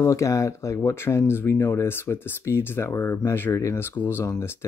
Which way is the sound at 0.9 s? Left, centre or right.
Left.